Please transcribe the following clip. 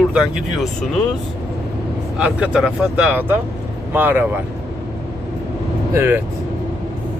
Buradan gidiyorsunuz. Arka tarafa dağda mağara var. Evet.